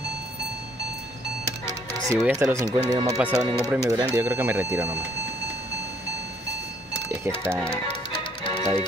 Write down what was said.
Si voy hasta los 50 y no me ha pasado ningún premio grande, yo creo que me retiro nomás. Es que está difícil.